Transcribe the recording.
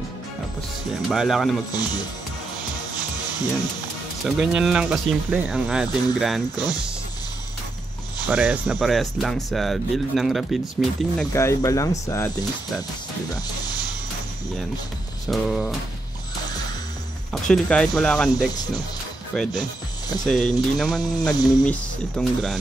Tapos yan, bahala ka na mag-compute. Yan. So ganyan lang kasimple ang ating Grand Cross. Parehas na parehas lang sa build ng Rapid Smithing, nagkaiba lang sa ating stats, di ba? Yan. So actually kahit wala kang dex, no, pwede. Kasi hindi naman nagmi-miss itong Grand.